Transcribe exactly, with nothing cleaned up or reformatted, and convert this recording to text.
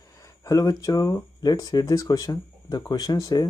Hello बच्चों, let's read this question. The question say.